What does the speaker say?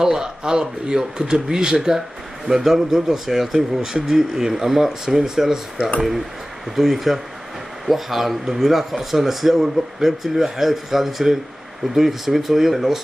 Hala bixiyo contributionka. Maadaama dowladda hoose ay yeelatay imika warshadii ama sameynaysa LSFka wadooyinka, waxaan dadweynaha ka codsanaa sidii awalba qaybtii libaaxa ay ka qaadan jireen wadooyinka sameyntooda.